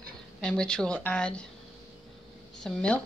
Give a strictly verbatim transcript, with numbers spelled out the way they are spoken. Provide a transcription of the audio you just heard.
In which we will add some milk.